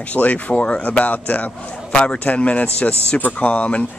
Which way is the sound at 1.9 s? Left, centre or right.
Left.